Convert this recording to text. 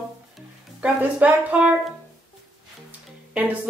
Grab this back part and just